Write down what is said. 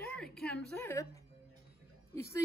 There it comes up. You see.